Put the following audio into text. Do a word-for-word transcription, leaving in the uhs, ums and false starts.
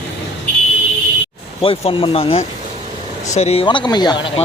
போய் ஃபோன் பண்ணாங்க. சரி, வணக்கம் ஐயா.